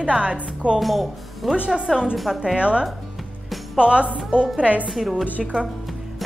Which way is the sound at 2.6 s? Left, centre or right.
Right.